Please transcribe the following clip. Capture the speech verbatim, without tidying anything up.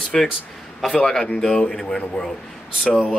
Fix, I feel like I can go anywhere in the world. So.